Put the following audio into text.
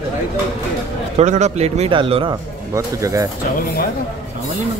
थोड़ा थोड़ा प्लेट में ही डाल लो ना, बहुत कुछ जगह है। चावल मंगवाया था? चावल नहीं।